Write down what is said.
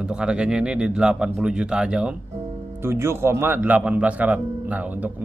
Untuk harganya ini di 80 juta aja Om. 7,18 karat. Nah, untuk